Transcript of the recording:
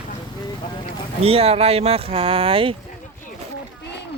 มีอะไรมาขาย ปิ้ง